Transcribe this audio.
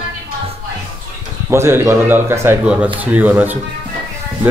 म चाहिँ अहिले घरभन्दा हल्का साइडको घरमा छु, छिमेकी घरमा छु।